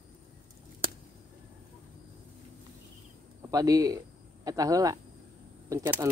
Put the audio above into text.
Apa di eta heula pencet anu.